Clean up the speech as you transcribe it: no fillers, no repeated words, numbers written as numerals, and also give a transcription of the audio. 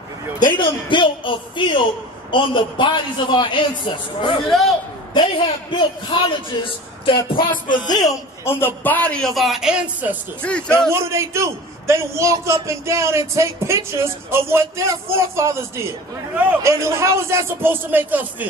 They done built a field on the bodies of our ancestors. They have built colleges that prosper them on the body of our ancestors. And what do they do? They walk up and down and take pictures of what their forefathers did. And how is that supposed to make us feel?